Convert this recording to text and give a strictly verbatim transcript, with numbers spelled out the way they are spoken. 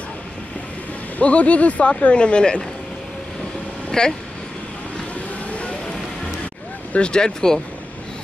We'll go do the soccer in a minute. Okay? There's Deadpool.